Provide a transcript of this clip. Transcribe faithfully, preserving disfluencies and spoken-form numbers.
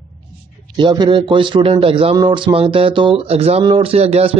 या फिर कोई student exam notes मांगता है तो एग्ज़ाम नोट्स या गैस।